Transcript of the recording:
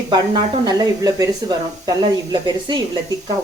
பண்ணாட்டம் நல்லா இவ்வளோ பெருசு வரும். நல்லா இவ்வளோ பெருசு, இவ்வளோ திக்காக.